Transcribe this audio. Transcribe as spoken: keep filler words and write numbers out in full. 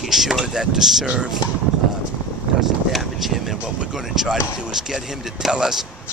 Sure that the serve uh, doesn't damage him, and what we're going to try to do is get him to tell us.